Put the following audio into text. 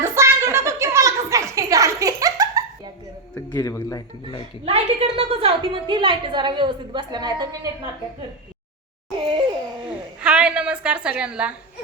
सांगू नको की मला कसं काय ठीक आली. तर गेली बघ लाईट, लाईट. लाईटीकडे नको जाऊ. ती म्हणती लाईट जरा व्यवस्थित बसल्या नाही तर मी नीट नाटक करते. हाय, नमस्कार सगळ्यांना.